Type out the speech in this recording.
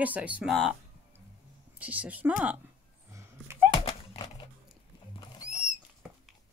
You're so smart. She's so smart.